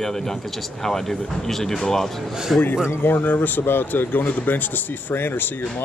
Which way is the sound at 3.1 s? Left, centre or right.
Left.